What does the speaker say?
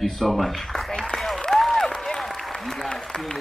You so much. Thank you. Thank you. You guys truly.